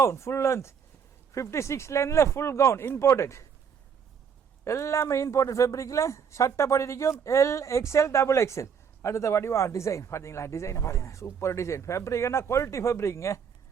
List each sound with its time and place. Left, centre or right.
0.0 s speech: left
4.6 s speech: left